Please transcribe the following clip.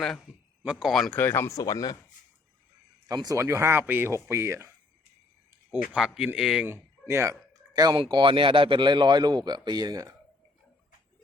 นะเมื่อก่อนเคยทำสวนนะ ทำสวนอยู่5 ปี6 ปีอะ ปลูกผักกินเอง เนี่ย แก้วมังกรเนี่ยได้เป็นร้อยๆลูกอะปีนึงอะ